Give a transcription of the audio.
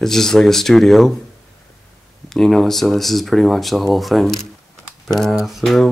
It's just like a studio, you know, so this is pretty much the whole thing. Bathroom.